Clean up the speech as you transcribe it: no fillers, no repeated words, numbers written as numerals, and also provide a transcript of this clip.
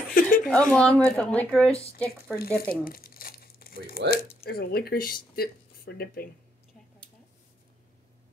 Along with a licorice stick for dipping. Wait, what? There's a licorice stick for dipping. Can I part that?